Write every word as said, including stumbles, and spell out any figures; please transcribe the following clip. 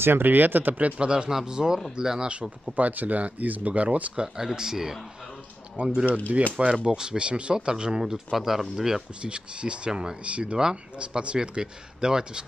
Всем привет, это предпродажный обзор для нашего покупателя из Богородска Алексея. Он берет две Firebox восемьсот, также ему идут в подарок две акустические системы си два с подсветкой. Давайте.